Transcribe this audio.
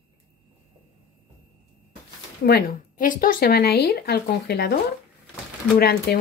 Bueno, estos se van a ir al congelador durante